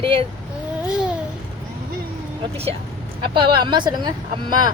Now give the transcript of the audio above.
அபிஷா அப்பா அம்மா சொல்லுங்க. அம்மா.